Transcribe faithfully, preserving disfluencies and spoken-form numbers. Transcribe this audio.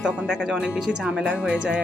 তখন দেখা যায় অনেক বেশি ঝামেলার হয়ে যায়।